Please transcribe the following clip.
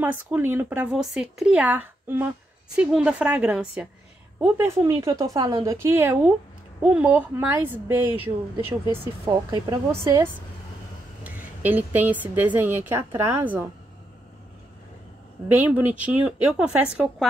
Masculino para você criar uma segunda fragrância. O perfuminho que eu tô falando aqui é o Humor Mais Beijo. Deixa eu ver se foca aí pra vocês. Ele tem esse desenho aqui atrás, ó. Bem bonitinho. Eu confesso que eu